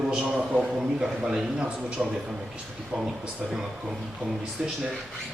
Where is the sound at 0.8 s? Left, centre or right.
Centre.